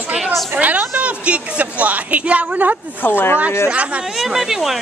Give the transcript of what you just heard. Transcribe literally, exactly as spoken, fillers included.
Geeks. I don't know if geeks apply. Yeah, we're not this hilarious. Well, actually, I'm not this smart. Yeah, maybe one.